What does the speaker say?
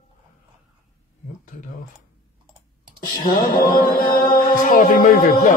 Take that off. It's hardly moving. Look.